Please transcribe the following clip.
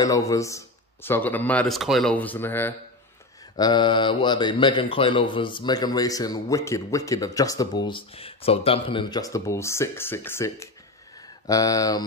Coilovers. So I've got the maddest coilovers in the hair. What are they? Megan coilovers, Megan Racing, wicked, wicked adjustables. So dampening adjustables, sick, sick, sick.